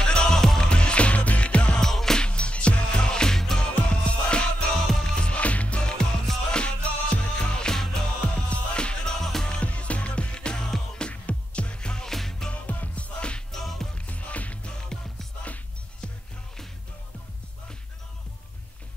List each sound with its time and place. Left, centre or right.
0.0 s music: centre
1.8 s music: centre
2.2 s music: left
4.8 s music: centre
5.1 s music: left
6.5 s music: left
7.6 s music: centre
8.2 s music: left
9.2 s music: centre
9.5 s music: left
12.1 s music: centre
12.4 s music: left
13.5 s music: centre
13.9 s music: left